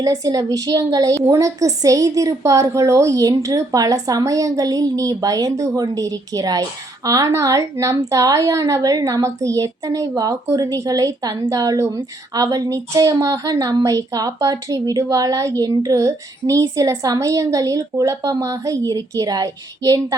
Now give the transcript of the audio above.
சில சில விஷயங்களை உனக்கு செய்திருப்பார்களோ என்று பல சமயங்களில் நீ பயந்து கொண்டிருக்கிறாய். ஆனால் நம் தாயானவள் நமக்கு எத்தனை வாக்குறுதிகளை தந்தாலும் அவள் நிச்சயமாக நம்மை காப்பாற்றி விடுவாளா என்று நீ சில சமயங்களில் குழப்பமாக இருக்கிறாய். என்.